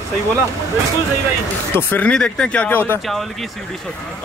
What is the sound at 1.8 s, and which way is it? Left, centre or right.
Speech, left.